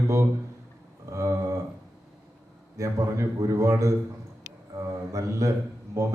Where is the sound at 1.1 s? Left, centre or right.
Right.